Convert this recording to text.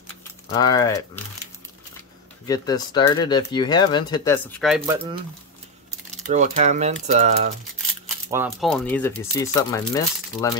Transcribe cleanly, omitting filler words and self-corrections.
Alright, get this started. If you haven't, hit that subscribe button. Throw a comment while I'm pulling these. If you see something I missed, let me